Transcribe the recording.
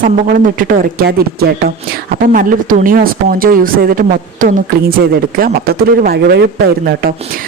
സംഭവങ്ങളൊന്നും ഇട്ടിട്ട് ഉരയ്ക്കാതിരിക്കുക കേട്ടോ. അപ്പം നല്ലൊരു തുണിയോ സ്പോഞ്ചോ യൂസ് ചെയ്തിട്ട് മൊത്തം ഒന്ന് ക്ലീൻ ചെയ്തെടുക്കുക. മൊത്തത്തിലൊരു വഴുവഴുപ്പായിരുന്നു കേട്ടോ.